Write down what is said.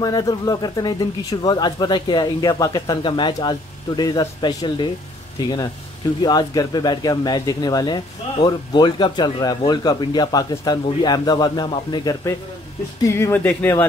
Another vlog करते हैं दिन की शुरुआत। आज पता है क्या है, इंडिया पाकिस्तान का मैच। आज today is a special day, ठीक है ना, क्योंकि आज घर पे बैठ के हम मैच देखने वाले हैं और वर्ल्ड कप चल रहा है, वर्ल्ड कप इंडिया पाकिस्तान, वो भी अहमदाबाद में। हम अपने घर पे इस टीवी में देखने वाले।